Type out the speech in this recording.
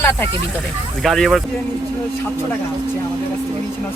না থাকে ভিতরে। গাড়ি এবার 700 টাকা হচ্ছে, আমাদের কাছ থেকে নিয়েছে।